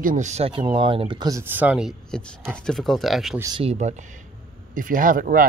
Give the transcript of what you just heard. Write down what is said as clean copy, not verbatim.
In the second line, and because it's sunny, it's difficult to actually see, but if you have it right,